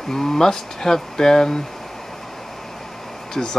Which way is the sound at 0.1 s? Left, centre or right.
Centre.